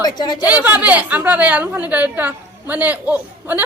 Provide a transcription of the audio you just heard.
এইভাবে আমরা এই আলমখানি গাড়িটা মানে অনেক।